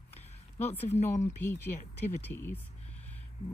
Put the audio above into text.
Lots of non-PG activities.